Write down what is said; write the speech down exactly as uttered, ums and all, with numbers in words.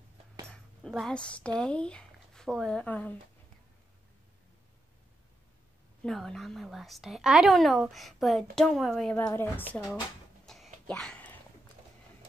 Last day for, um, no, not my last day. I don't know, but don't worry about it, so, yeah.